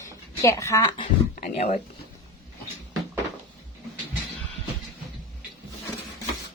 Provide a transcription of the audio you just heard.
แกะค่ะ อันนี้เอาไว้